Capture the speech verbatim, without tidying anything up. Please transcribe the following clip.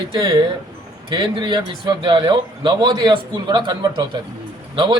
అయితే కేంద్రీయ విశ్వవిద్యాలయం నవోదయ స్కూల్ కూడా కన్వర్ట్ అవుతుంది. నవోదయ.